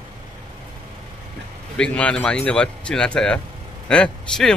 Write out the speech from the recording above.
Big man, man, you never change a tire. Eh? Shame.